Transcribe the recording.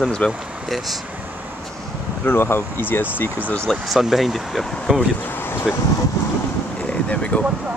In as well. Yes. I don't know how easy it is to see because there's like sun behind you. Yeah, come over here. This way. Yeah, there we go.